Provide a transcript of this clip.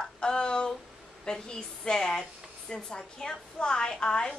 Uh-oh. But he said, since I can't fly, I